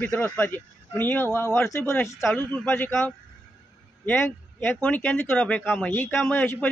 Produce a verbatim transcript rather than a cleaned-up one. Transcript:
भितर वचपाचें. पूण ही वर्सभर अशें चालूच उरपाचें काम हें हें कोणी केन्ना करप हें काम? ही कामां अशी.